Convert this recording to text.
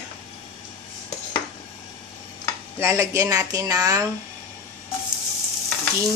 Lalagyan natin ng ginger.